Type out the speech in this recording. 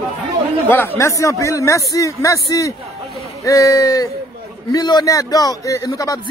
Voilà, mèsi anpil, mèsi, mèsi, e Milonè Dò, e nou kapab di.